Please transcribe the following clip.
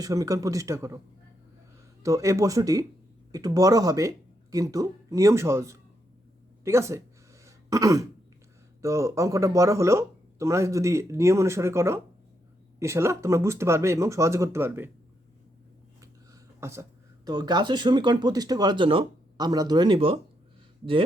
সমীকরণ প্রতিষ্ঠা করো। তো এই প্রশ্নটি একটু বড় হবে, কিন্তু নিয়ম সহজ, ঠিক আছে? তো অঙ্কটা বড় হলেও তোমরা যদি নিয়ম অনুসারে করো, ইনশাল্লাহ তোমরা বুঝতে পারবে এবং সহজে করতে পারবে। আচ্ছা, তো গাউসের সমীকরণ প্রতিষ্ঠা করার জন্য আমরা ধরে নিব যে